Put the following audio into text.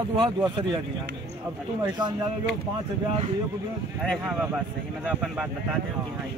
दुहा दूसरी है। अब तुम अहिकान जाने लो, पांच ब्याह, एक ब्याह। अरे हाँ, बात सही, मतलब अपन बात बता दो कि हाँ।